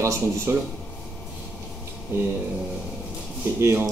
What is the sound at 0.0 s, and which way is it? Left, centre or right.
Speech, right.